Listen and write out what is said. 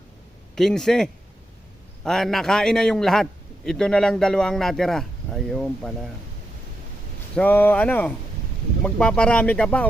15. Ah, nakain na yung lahat. Ito na lang dalawa ang natira. Ayun pala. So, ano, magpaparami ka pa?